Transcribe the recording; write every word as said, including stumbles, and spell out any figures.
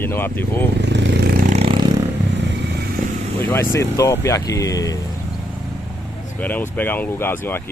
Não ativou. Hoje vai ser top aqui. Esperamos pegar um lugarzinho aqui.